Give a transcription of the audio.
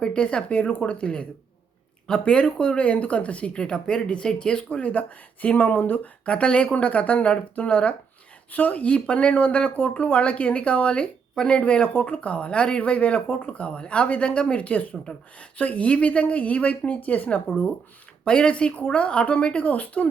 పెట్టేసి ఆ పేర్లు కూడా తెలియదు. ఆ పేరు కూడా ఎందుకు అంత సీక్రెట్? ఆ పేరు డిసైడ్ చేసుకోలేదా సినిమా ముందు? కథ లేకుండా కథను నడుపుతున్నారా? సో ఈ 1200 కోట్లు వాళ్ళకి ఎన్ని కావాలి? 12,000 కోట్లు కావాలి, ఆరు 20,000 కోట్లు కావాలి. ఆ విధంగా మీరు చేస్తుంటారు. సో ఈ విధంగా ఈ వైపు నుంచి చేసినప్పుడు పైరసీ కూడా ఆటోమేటిక్గా వస్తుంది.